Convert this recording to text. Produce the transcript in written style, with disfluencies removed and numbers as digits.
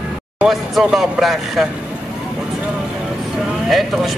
Muss den Zug abbrechen. Hat doch ein